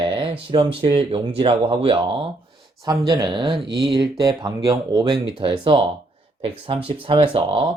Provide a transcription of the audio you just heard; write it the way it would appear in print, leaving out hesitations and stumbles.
실험실 용지라고 하고요. 삼전은 이 일대 반경 500m에서 133에서